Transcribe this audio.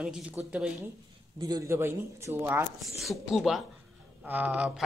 আমি কিছু করতে পারিনি, ভিডিও দিতে পারিনি। তো আজ শুক্রবার।